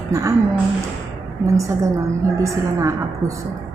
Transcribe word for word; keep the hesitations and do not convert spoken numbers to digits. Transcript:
Na amo, nang sa ganon, hindi sila naaabuso.